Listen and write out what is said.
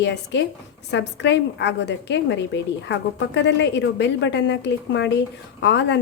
ಐಡಿಯಾಸ್ಗೆ subscribe ಆಗೋದಕ್ಕೆ ಮರಿಬೇಡಿ ಹಾಗೂ ಪಕ್ಕದಲ್ಲೇ ಇರೋ ಬೆಲ್ ಬಟನ್ನ ಕ್ಲಿಕ್ ಮಾಡಿ ಆಲ್.